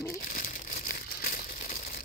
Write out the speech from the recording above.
Me.